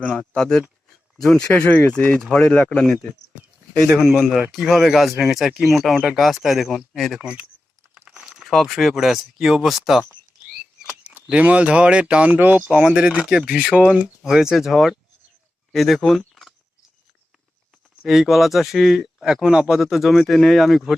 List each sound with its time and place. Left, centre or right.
0.1 s speech: centre
2.1 s speech: centre
4.1 s speech: centre
7.2 s speech: centre
8.2 s speech: centre
11.0 s speech: centre
12.7 s speech: centre
18.0 s speech: centre